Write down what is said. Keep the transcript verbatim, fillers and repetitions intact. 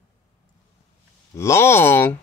Long.